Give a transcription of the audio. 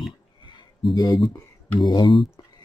Then.